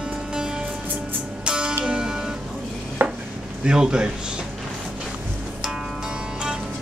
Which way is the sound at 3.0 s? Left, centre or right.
Right.